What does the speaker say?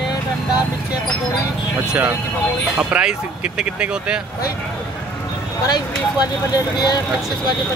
अंडा, मिर्ची पकौड़ी। अच्छा, और प्राइस कितने कितने के होते हैं? भाई प्राइस 20 वाली प्लेट भी है, 25 वाली।